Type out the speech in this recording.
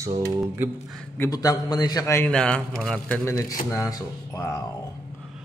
So, gibutang ko man siya kay na mga 10 minutes na. So, wow.